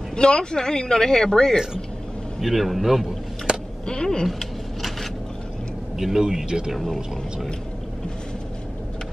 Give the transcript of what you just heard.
No, I'm saying I didn't even know they had bread. You didn't remember. Mm-mm. You knew, you just didn't remember what I'm saying.